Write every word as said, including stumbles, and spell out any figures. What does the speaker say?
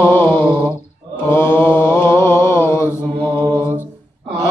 Osmos.